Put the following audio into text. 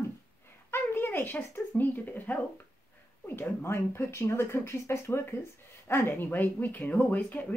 And the NHS does need a bit of help. We don't mind poaching other countries' best workers, and anyway, we can always get rid